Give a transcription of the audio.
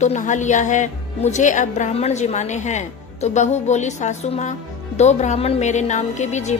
तो नहा लिया है, मुझे अब ब्राह्मण जिमाने हैं। तो बहू बोली, सासू माँ, दो ब्राह्मण मेरे नाम के भी।